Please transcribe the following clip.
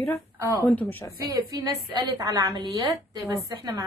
وأنتم مش قدها. في ناس قالت على عمليات، بس إحنا ما.